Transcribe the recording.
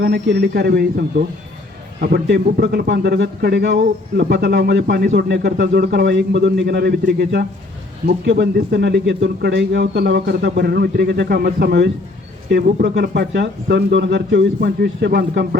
विभागाने केलेली कार्यवाही सांगतो. आपण टेंभू प्रकल्पांतर्गत कडेगाव लपा तलावामध्ये पाणी सोडण्याकरता जोडकालवा 1मधून निघणाऱ्या वितरिकेच्या मुख्य बंदिस्त नलिकेतून कडेगाव तलावाकरता भरण वितरिकेच्या कामात समावेश. टेंभू प्रकल्पाच्या सन 2024-25चे बांधकाम.